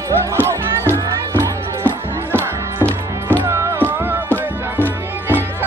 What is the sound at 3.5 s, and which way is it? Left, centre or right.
Music, right.